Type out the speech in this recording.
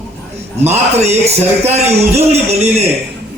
માત્ર એક સરકારી ઉજવણી બનીને.